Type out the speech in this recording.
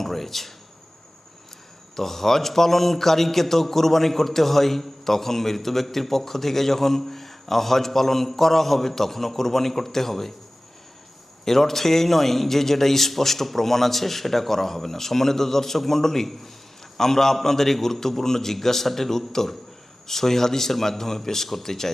রয়েছে। তো হজ পালনকারীকে তো কুরবানি করতে হয়, তখন মৃত ব্যক্তির পক্ষ থেকে যখন হজ পালন করা হবে তখনও কোরবানি করতে হবে। এর অর্থ এই নয় যে যেটা স্পষ্ট প্রমাণ আছে সেটা করা হবে না। সম্মানিত দর্শক মণ্ডলী, আমরা আপনাদের এই গুরুত্বপূর্ণ জিজ্ঞাসাটির উত্তর সহিহ হাদিসের মাধ্যমে পেশ করতে চাই।